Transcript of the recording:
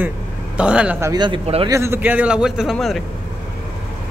Todas las habidas y por haber. Yo siento que ya dio la vuelta esa madre.